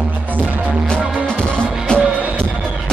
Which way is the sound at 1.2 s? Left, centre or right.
Left.